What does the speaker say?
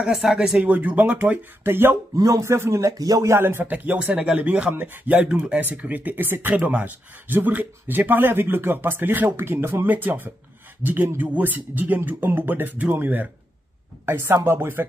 Saaga say waajur ba nga tooy, te yow ñoom feefu ñu nekk, yow yaa leen fa teg, yow Sénégalais bi nga xam ne yaay dund insécurité. Et c'est très dommage. J'ai parlé avec le cœur parce que li xew Pikine dafa métti en fait. Jigéen ju wësi, jigéen ju ëmb ba def 5 weer, ay samba booy fekk.